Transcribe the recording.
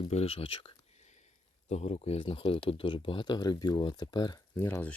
Бережочок. Того року я знаходив тут дуже багато грибів, а тепер ні разу.